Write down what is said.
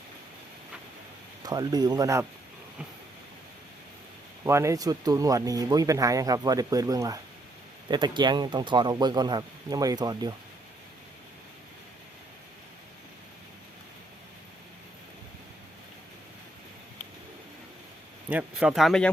ถอดลืมก่อนครับ ว่าในชุดตู้นวดนี่บ่มีปัญหาหยังครับ ว่าได้เปิดเบิ่งล่ะ แต่ตะแกรงต้องถอดออกเบิ่งก่อนครับ ยังไม่ได้ถอดอยู่ เนี่ยสอบถามไปยัง